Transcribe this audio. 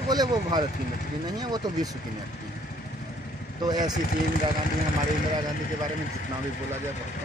बोले वो भारत की नेत्री नहीं है, वो तो विश्व की नेत्री है। तो ऐसी थी इंदिरा गांधी। हमारे इंदिरा गांधी के बारे में जितना भी बोला जाए बहुत।